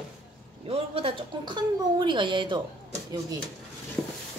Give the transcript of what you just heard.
요거보다 조금 큰 봉우리가 얘도 여기.